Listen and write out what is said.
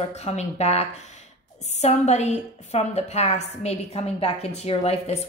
Are coming back. Somebody from the past may be coming back into your life this